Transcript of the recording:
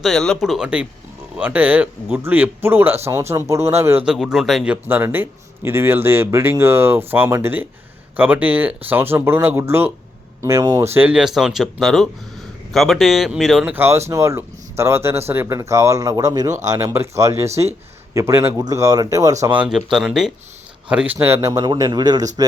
ఎల్లప్పుడూ అంటే గుడ్లు ఎప్పుడు కూడా సంవత్సరం పొడుగునా వీళ్ళ వద్ద గుడ్లు ఉంటాయని చెప్తున్నారండి. ఇది వీళ్ళది బ్రీడింగ్ ఫామ్ అండి ఇది. కాబట్టి సంవత్సరం పొడుగునా గుడ్లు మేము సేల్ చేస్తామని చెప్తున్నారు. కాబట్టి మీరు ఎవరైనా కావాల్సిన వాళ్ళు తర్వాత అయినా సరే ఎప్పుడైనా కావాలన్నా కూడా మీరు ఆ నెంబర్కి కాల్ చేసి ఎప్పుడైనా గుడ్లు కావాలంటే వాళ్ళు సమాధానం చెప్తానండి. హరికృష్ణ గారి నెంబర్ని కూడా నేను వీడియోలో డిస్ప్లే.